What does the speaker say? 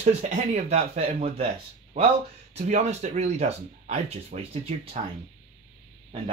Does any of that fit in with this? Well, to be honest, it really doesn't. I've just wasted your time. And